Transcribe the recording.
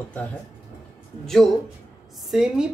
होता है जो सेमी।